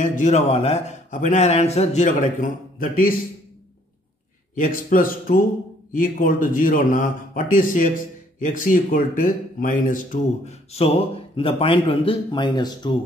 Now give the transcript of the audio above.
ஜீரோவால். அப்போ என்ன answer? Zero கிடைக்கும். That is x plus 2 equal to ஜீரோனா what is x? X equal to minus 2. So இந்த point வந்து minus 2.